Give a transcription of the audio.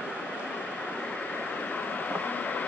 (no speech)